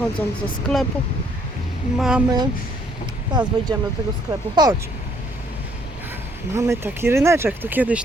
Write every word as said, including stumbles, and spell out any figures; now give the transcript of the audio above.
Chodząc ze sklepu mamy... Teraz wejdziemy do tego sklepu, chodź. Mamy taki ryneczek, tu kiedyś.